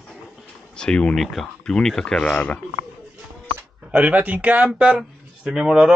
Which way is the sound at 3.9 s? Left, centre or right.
Right.